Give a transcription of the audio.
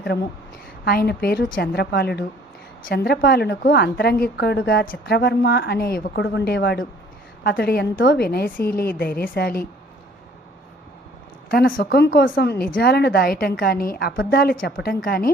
నగరము. ఆయన పేరు చంద్రపాలుడు. చంద్రపాలునకు అంతరంగికుడుగా చిత్రవర్మ అనే యువకుడు ఉండేవాడు. అతడు ఎంతో వినయశీలి, ధైర్యశాలి. తన సుఖం కోసం నిజాలను దాయటం కానీ అబద్ధాలు చెప్పటం కానీ.